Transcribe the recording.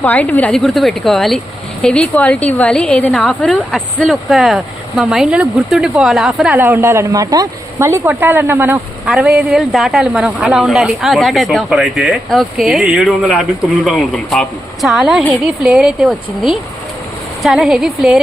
Point మీరు అది గుర్తు పెట్టుకోవాలి. హెవీ క్వాలిటీ ఇవ్వాలి. ఏదైనా ఆఫర్ అస్సలు ఒక్క మా మైండ్లో గుర్తుండిపోవాలి. ఆఫర్ అలా ఉండాలన్నమాట. మళ్ళీ కొట్టాలన్నా మనం 65,000 దాటాలి మనం, అలా ఉండాలి. దాటేద్దాం. సూపర్ అయితే. ఇది 750 900 ఉంటుంది టాప్. చాలా హెవీ ఫ్లేర్ అయితే వచ్చింది. చాలా హెవీ ఫ్లేర్.